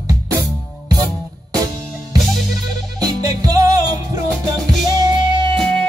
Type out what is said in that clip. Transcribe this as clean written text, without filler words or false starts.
Y te compro también.